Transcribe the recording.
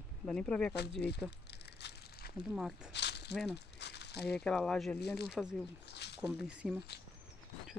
Não dá nem pra ver a casa direito, ó. Quanto mato, tá vendo? Aí aquela laje ali onde eu vou fazer o cômodo em cima. Deixa eu